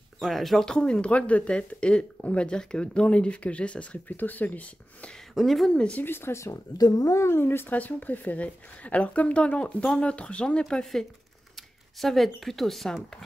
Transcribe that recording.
Voilà, je leur trouve une drôle de tête et on va dire que dans les livres que j'ai, ça serait plutôt celui-ci. Au niveau de mes illustrations, de mon illustration préférée, alors comme dans l'autre, j'en ai pas fait, ça va être plutôt simple.